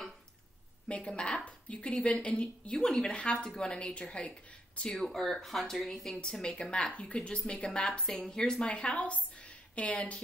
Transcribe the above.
Make a map. You could even, and you wouldn't even have to go on a nature hike to or hunt or anything to make a map. You could just make a map saying, here's my house and